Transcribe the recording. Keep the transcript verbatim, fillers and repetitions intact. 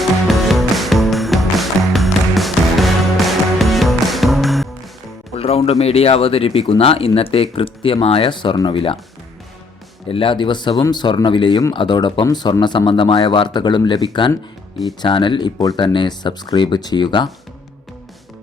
All-round media അവതരിപ്പിക്കുന്ന ഇന്നത്തെ കൃത്യമായ സ്വർണ്ണവില. എല്ലാ ദിവസവും സ്വർണ്ണവിലയും അതോടൊപ്പം സ്വർണ്ണ സംബന്ധമായ വാർത്തകളും ലഭിക്കാൻ ഈ ചാനൽ ഇപ്പോൾ തന്നെ സബ്സ്ക്രൈബ് ചെയ്യുക.